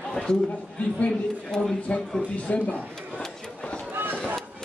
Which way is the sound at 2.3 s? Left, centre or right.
Left.